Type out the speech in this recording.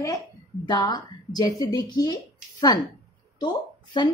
है दा। जैसे देखिए सन, तो सन।